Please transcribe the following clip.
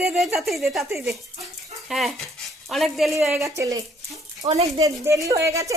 দে দে, তাড়াতাড়ি দে, তাড়াতাড়ি দে। হ্যাঁ, অনেক দেরি হয়ে গেছে লে, অনেক দেরি হয়ে গেছে।